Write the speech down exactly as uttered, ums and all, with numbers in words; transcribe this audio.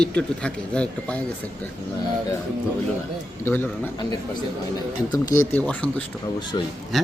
একটু একটু থাকে, যা একটা পাওয়া গেছে একটা। না, এটা হইলো না। এটা হইল না? হান্ড্রেড পার্সেন্ট হয় না। তুমি কি এতে অসন্তুষ্ট? অবশ্যই। হ্যাঁ।